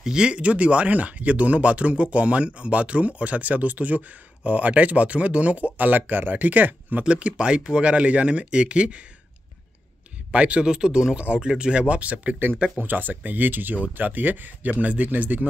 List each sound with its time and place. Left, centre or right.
0.0 s speech: right
7.1 s speech: right
10.3 s speech: right